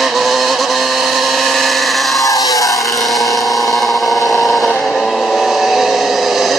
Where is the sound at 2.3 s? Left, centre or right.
Left.